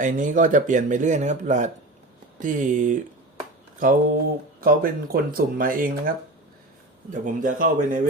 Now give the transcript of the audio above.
ไอ้นี้ก็จะเปลี่ยนไปเรื่อยนะครับรหัส ที่ เขาเป็นคนสุ่มมาเองนะครับ เดี๋ยวผมจะเข้าไปในเ